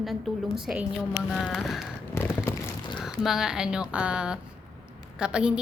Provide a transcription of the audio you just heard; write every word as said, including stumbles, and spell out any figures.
Ng tulong sa inyong mga mga ano, uh, kapag hindi.